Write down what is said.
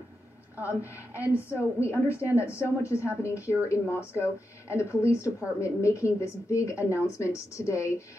And so we understand that so much is happening here in Moscow, and the police department making this big announcement today.